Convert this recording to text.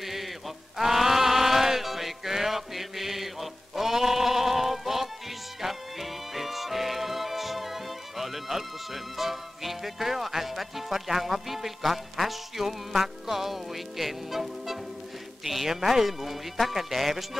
Aldrig gør det mere. Åh, hvor de skal blive betalt. 12,5%. Vi vil gøre alt, hvad de forlanger. Vi vil godt have Schumacher igen. Det er meget muligt, der kan laves.